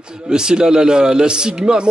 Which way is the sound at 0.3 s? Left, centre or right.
Centre.